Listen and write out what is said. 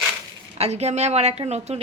আজকে আমি আবার একটা নতুন